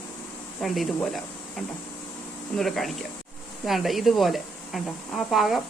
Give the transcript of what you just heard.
കണ്ടോ, ഇതുപോലെ കണ്ടോ, ഒന്നുകൂടെ കാണിക്കാം. ഇതാണ്ട് ഇതുപോലെ കണ്ടോ, ആ ഭാഗം.